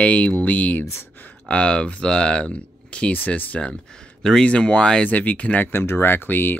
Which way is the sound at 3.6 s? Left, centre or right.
Centre.